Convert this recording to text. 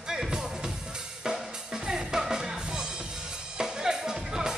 Ain't it funky? Ain't it funky now? Ain't it funky?